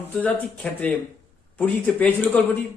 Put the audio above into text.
আন্তর্জাতিক ক্ষেত্রে পরিচিত পেয়েছিল গল্পটি।